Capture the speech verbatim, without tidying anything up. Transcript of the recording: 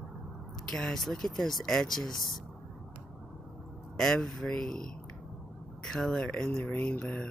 Guys, look at those edges. Every color in the rainbow.